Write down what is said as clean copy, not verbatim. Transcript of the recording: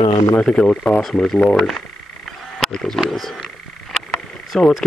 And I think it'll look awesome when it's lowered, like those wheels. So let's